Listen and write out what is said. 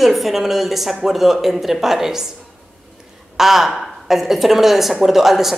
El fenómeno del desacuerdo entre pares el fenómeno de desacuerdo al desacuerdo.